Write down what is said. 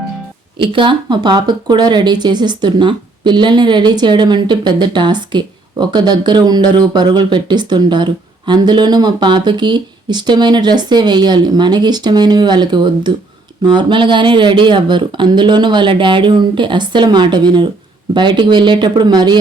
ఇక మా పాపకు కూడా రెడీ చేసేస్తున్నా. పిల్లల్ని రెడీ చేయడం అంటే పెద్ద టాస్కే. ఒక దగ్గర ఉండరు, పరుగులు పెట్టిస్తుంటారు. అందులోనూ మా పాపకి ఇష్టమైన డ్రెస్సే వేయాలి, మనకి ఇష్టమైనవి వాళ్ళకి వద్దు. నార్మల్గానే రెడీ అవ్వరు. అందులోనూ వాళ్ళ డాడీ ఉంటే అస్సలు మాట వినరు. బయటికి వెళ్ళేటప్పుడు మరీ.